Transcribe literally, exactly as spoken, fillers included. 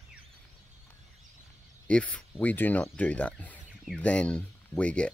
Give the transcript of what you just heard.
If we do not do that, then we get